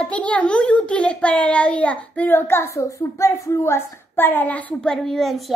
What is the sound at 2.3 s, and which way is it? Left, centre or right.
Speech, left.